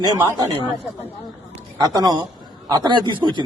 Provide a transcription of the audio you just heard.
నేను మాట్లాడేమో అతనే తీసుకొచ్చింది.